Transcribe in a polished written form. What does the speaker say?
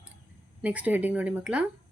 Next heading ನೋಡಿ ಮಕ್ಕಳ.